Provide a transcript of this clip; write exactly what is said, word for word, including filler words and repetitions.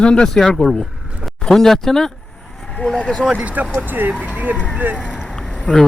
Share করব। Phone যাচ্ছে না? ফোন একের সময় ডিস্টার্ব করছে, বিল্ডিং এ ঢুকলে।